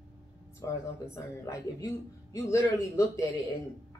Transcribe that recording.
As far as I'm concerned. Like, if you literally looked at it and